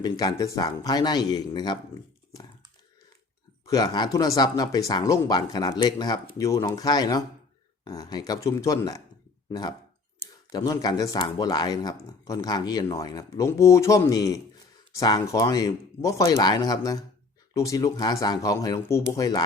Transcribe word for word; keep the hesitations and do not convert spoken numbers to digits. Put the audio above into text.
เป็นการจัดสร้างภายในเองนะครับ เพื่อหาทุนทรัพย์นะไปสร้างโรงพยาบาลขนาดเล็กนะครับ อยู่หนองคายเนาะ อ่าให้กับชุมชนนะ นะครับ จำนวนการจัดสร้างบ่หลายนะครับ ค่อนข้างที่จะน้อยนะครับหลวงปู่ชมนี่ สร้างของนี่บ่ค่อยหลายนะครับนะ ลูกศิษย์ลูกหาสร้างของให้หลวงปู่บ่ค่อยหลาย